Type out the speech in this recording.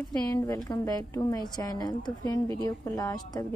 Friend, welcome back to my channel. तो friend, video को last तक।